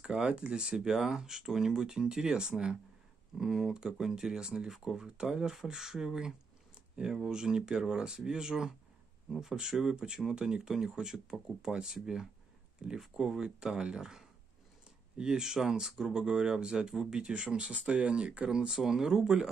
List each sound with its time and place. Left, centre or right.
0.0 s speech: centre
0.3 s speech: right
18.7 s speech: centre